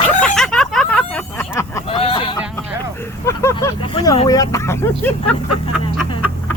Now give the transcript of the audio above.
เสียงดังอะ ก็ยังเวียด